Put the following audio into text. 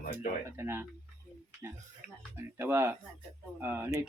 พัฒนา นะ แต่ว่า เลข